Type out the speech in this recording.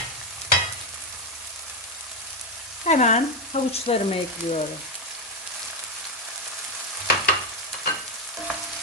Hemen havuçlarımı ekliyorum.